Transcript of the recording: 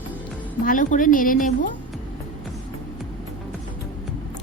ভালো করে নেড়ে নেব।